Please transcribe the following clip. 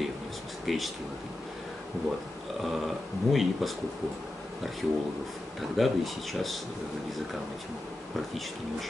В смысле греческий латынь. Вот. Ну и поскольку археологов тогда, да и сейчас языкам этим практически не очень.